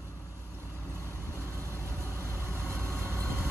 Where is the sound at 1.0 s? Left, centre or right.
Right.